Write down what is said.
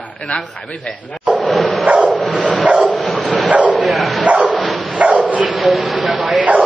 ไอ้น้าขายไม่แพง เนี่ย ปืนคงจะไป